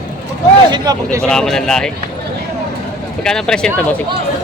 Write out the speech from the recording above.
Ito Brahma ng lahi. Magkano ang presyo nito, bossing?